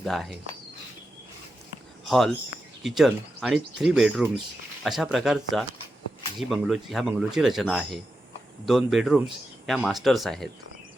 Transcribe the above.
आहे. Hall, kitchen आणि three bedrooms अशा प्रकारचा ह्या बंगलोची रचना आहे. दोन बेडरूम्स या मास्टर्स आहेत.